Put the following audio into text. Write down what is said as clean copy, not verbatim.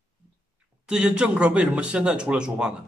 这些政客为什么现在出来说话呢？